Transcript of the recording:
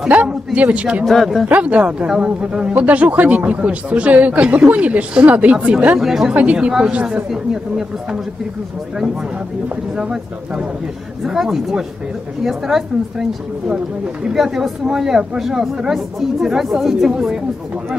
Да, девочки? Да. Правда? Да. Вот даже уходить не хочется. Уже как бы поняли, что надо идти, да? А уходить не хочется. Нет, у меня просто там уже перегружена страница, надо ее авторизовать. Заходите. Я стараюсь там на страничке выкладывать. Ребята, я вас умоляю, пожалуйста, растите, растите в искусстве.